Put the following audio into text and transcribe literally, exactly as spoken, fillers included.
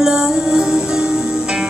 Love.